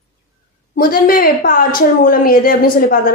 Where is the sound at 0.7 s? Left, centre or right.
Left.